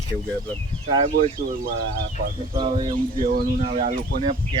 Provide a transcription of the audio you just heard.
એવું કે પેલા સાહેબ હોય ચોર મારા તો હવે એવું જ રહેવાનું ના હવે આ લોકોને.